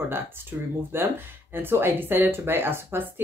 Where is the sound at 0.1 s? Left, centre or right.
Right.